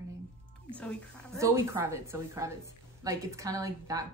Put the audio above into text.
Zoe Kravitz. Zoe Kravitz. Like, it's kind of like that.